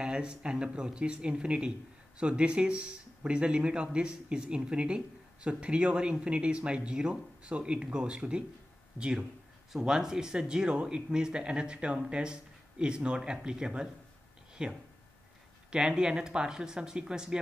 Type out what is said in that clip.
As n approaches infinity. So this is, what is the limit of this is infinity. So 3 over infinity is my 0, so it goes to the 0. So once it's a 0, it means the nth term test is not applicable here. Can the nth partial sum sequence be